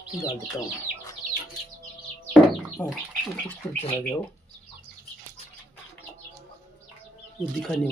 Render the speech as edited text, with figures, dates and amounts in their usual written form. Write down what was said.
डाल देता हूँ। उस तरफ चला गया वो दिखा नहीं।